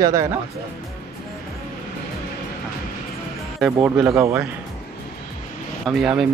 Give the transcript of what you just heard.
ज़्यादा है ना? बोर्ड भी लगा हुआ है। हम यहाँ में।